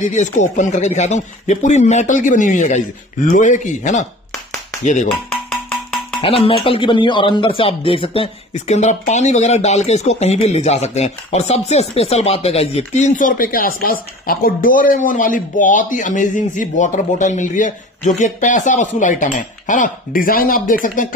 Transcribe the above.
इसको ओपन करके दिखाता हूं। ये पूरी मेटल की बनी हुई है गाइस, लोहे की है ना, ये देखो है ना, मेटल की बनी हुई है। और अंदर से आप देख सकते हैं इसके अंदर आप पानी वगैरह डाल के इसको कहीं भी ले जा सकते हैं। और सबसे स्पेशल बात है गाइस, ये 300 रुपए के आसपास आपको डोरेमोन वाली बहुत ही अमेजिंग सी वाटर बोतल मिल रही है, जो कि एक पैसा वसूल आइटम है, है ना। डिजाइन आप देख सकते हैं।